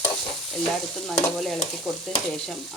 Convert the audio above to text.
എല്ലായിടത്തും നല്ലപോലെ ഇളക്കി കൊടുത്ത ശേഷം.